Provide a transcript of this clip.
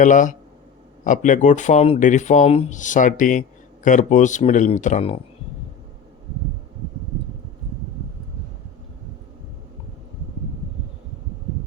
आपल्या goat farm, dairy फार्मसाठी घरपोच मिळेल मित्रांनो.